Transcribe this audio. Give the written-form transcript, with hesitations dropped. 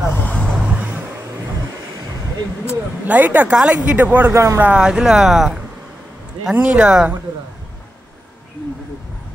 லைட்டாக கலக்கிக்கிட்டு போடுக்கணும்டா இதில் தண்ணியில்.